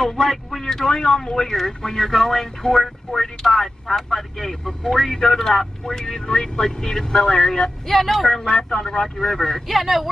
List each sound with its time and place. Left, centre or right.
0.7 s a man's voice: centre
5.1 s a man's voice: centre
6.3 s a man's voice: left
7.9 s speech: centre
8.5 s a man's voice: left
9.7 s speech: centre